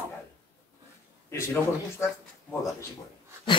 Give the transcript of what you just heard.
E se non vos gusta, mudades igual.